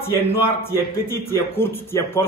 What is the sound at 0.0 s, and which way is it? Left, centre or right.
A man's voice, centre.